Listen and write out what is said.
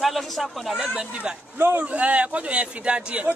Lọ sí sàkọ̀nà lẹ́gbẹ̀ẹ́ ń bíbà. Lóru. Ẹ kọjọ yẹn fi dá díẹ̀.